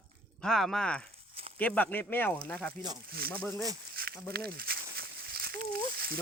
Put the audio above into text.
พามาเก็บบักเล็บแมวนะครับพี่น้องนี่มาเบิ่งเลยมาเบิ่งเลยนี่ พี่